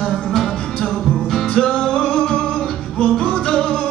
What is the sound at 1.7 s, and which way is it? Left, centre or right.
Music, left.